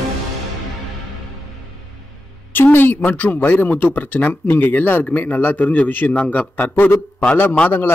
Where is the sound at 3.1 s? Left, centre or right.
Left.